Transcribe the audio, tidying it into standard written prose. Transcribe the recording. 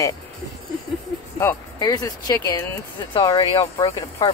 Oh, here's his chickens. It's already all broken apart.